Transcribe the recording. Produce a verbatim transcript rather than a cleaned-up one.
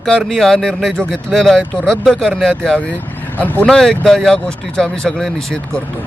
सरकारने हा निर्णय जो घेतलेला आहे तो रद्द करण्यात यावे आणि पुन्हा एकदा या गोष्टीचा आम्ही सगळे निषेध करतो.